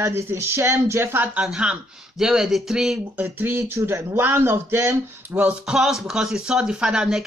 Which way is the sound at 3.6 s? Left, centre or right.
Right.